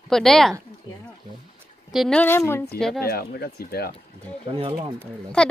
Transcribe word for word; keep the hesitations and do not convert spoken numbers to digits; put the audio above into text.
Bữa đây à? Thì nước em muốn chết rồi. Cho nên lo.